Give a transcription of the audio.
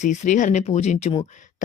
శ్రీహరిని పూజించుము.